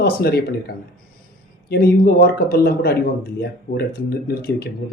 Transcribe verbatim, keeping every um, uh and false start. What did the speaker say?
Loss நிறைய பண்ணியிருக்காங்க. ஏன்னா இவங்க வார் கப்பல்லாம் கூட அடி வாங்குது இல்லையா, ஒரு இடத்துல நிறு- நிறுத்தி வைக்கும் போது.